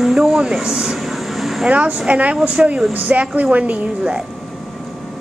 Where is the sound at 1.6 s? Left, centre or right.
Right.